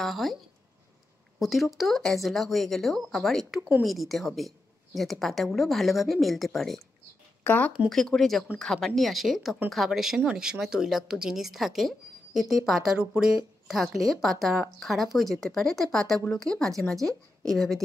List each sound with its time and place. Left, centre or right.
0.0 s a woman's voice: centre
1.4 s a woman's voice: centre
7.4 s speech: left
7.9 s a woman's voice: centre
12.9 s speech: centre
13.7 s a woman's voice: centre